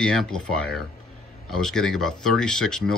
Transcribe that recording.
Amplifier, I was getting about 36